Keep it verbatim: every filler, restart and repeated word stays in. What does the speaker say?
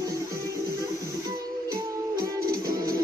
(no speech)